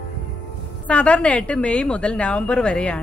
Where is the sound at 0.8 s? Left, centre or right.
Centre.